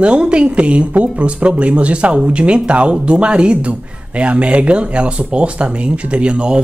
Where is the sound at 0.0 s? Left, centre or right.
Right.